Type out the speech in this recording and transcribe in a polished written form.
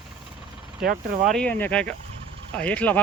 Tractor વારી અને કંઈક આ હેઠલા.